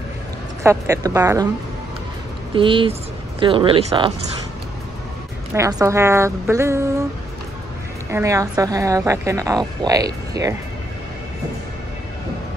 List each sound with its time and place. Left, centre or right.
0.7 s a woman's voice: centre
2.5 s speech: centre
5.5 s a woman's voice: centre
8.1 s a woman's voice: centre